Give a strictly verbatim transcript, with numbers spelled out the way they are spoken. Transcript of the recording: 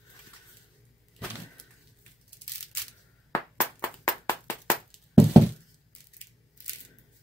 (no speech)